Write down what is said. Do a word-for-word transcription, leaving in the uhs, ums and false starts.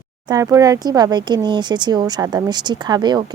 তারপর আর কি বাবাইকে নিয়ে এসেছি, ও সাদা মিষ্টি খাবে, ওকে।